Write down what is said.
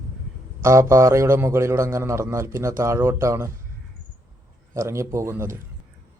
ആ പാറയുടെ മുകളിലൂടെ അങ്ങനെ നടന്നാൽ പിന്നെ താഴോട്ടാണ് ഇറങ്ങിപ്പോകുന്നത്.